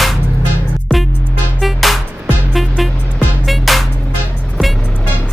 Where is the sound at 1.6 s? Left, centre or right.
Centre.